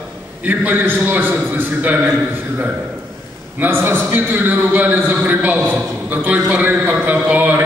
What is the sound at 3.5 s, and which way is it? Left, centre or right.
A man's voice, right.